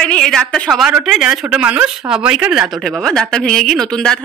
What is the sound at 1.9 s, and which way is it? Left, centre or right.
Speech, centre.